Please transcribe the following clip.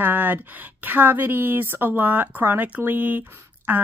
Had cavities a lot chronically.